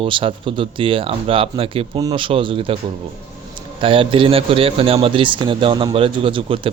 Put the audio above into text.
সাজ পদ্ধতি আমরা আপনাকে পূর্ণ সহযোগিতা করব। তাই আর দেরি না করে এখনই আমাদের স্ক্রিনে দেওয়া নাম্বারে যোগাযোগ করতে।